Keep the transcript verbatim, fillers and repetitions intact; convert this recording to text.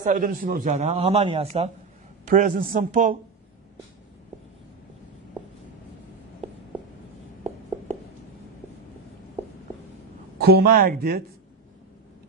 دەنووسم ئەو جارە هەمان یاسا، present simple، کۆمایەک دێت.